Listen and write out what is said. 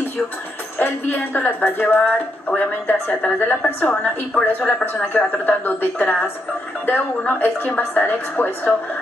El viento las va a llevar obviamente hacia atrás de la persona y por eso la persona que va trotando detrás de uno es quien va a estar expuesto.